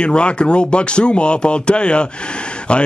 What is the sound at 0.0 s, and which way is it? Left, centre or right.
A man's voice, left.